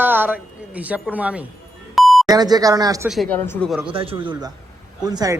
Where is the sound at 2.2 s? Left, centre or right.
Centre.